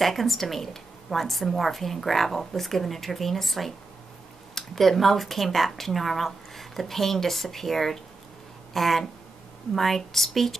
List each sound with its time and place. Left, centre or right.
0.0 s speech: centre